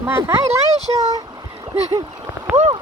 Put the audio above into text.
มา Hi, Elisha. Woo.